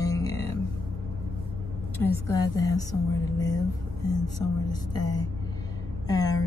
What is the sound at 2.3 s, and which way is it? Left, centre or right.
A woman's voice, centre.